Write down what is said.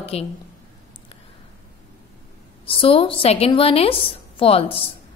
So second one is false.